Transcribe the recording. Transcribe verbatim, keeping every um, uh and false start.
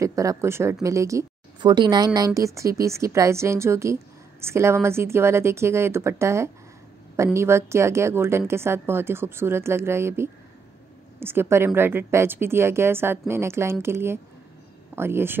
पर आपको शर्ट मिलेगी। Forty nine ninety three piece की प्राइस रेंज होगी। इसके अलावा मज़ीद ये वाला देखिएगा, ये दुपट्टा है, पन्नी वर्क किया गया गोल्डन के साथ, बहुत ही खूबसूरत लग रहा है ये भी। इसके ऊपर एम्ब्रॉयडर्ड पैच भी दिया गया है साथ में नेकलाइन के लिए। और ये।